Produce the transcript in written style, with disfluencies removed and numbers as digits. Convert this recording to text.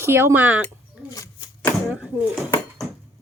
เคี้ยวหมาก นี่